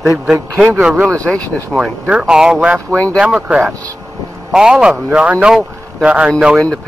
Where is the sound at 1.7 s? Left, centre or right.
Centre.